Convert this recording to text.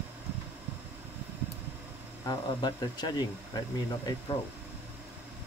How about the charging Redmi Note 8 Pro?